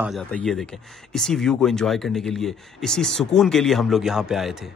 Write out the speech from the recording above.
आ जाता है। ये देखें, इसी व्यू को एंजॉय करने के लिए, इसी सुकून के लिए हम लोग यहाँ पे आए थे।